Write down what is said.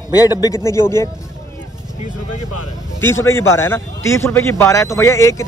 भैया डब्बी कितने की होगी एक? 30 रुपए की 12 है। 30 रुपए की 12 है ना, 30 रुपए की 12 है। तो भैया एक